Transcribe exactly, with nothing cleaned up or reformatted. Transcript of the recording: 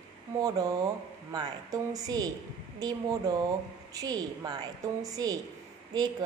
Mua đồ, 买东西. Đi mua đồ, 去买东西. Đi cửa.